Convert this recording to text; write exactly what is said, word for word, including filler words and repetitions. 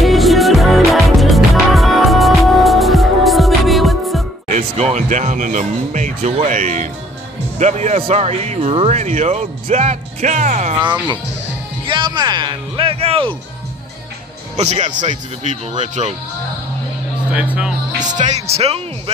You don't like to call. So baby, what's up? It's going down in a major way. W S R E radio dot com. Yeah, man, let go. What you got to say to the people, Retro? Stay tuned. Stay tuned,